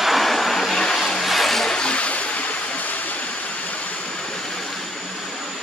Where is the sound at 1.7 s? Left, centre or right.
Left.